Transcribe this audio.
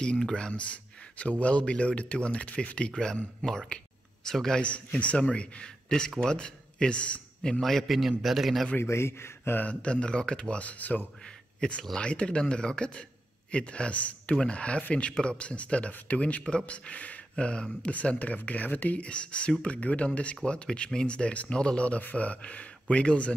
Grams, so well below the 250 gram mark. So guys, in summary, this quad is, in my opinion, better in every way than the Rocket was. So it's lighter than the Rocket. It has 2.5 inch props instead of 2-inch props. The center of gravity is super good on this quad, which means there's not a lot of wiggles.